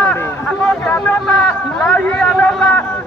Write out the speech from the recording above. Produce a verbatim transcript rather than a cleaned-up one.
Ako si Adoka, Lahi Adoka.